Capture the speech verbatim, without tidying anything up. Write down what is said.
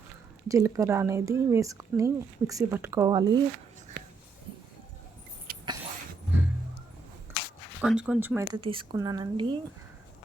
జీలకర్ర అనేది వేసుకుని మిక్సీ పట్టుకోవాలి. కొంచెం కొంచెం అయితే తీసుకున్నానండి.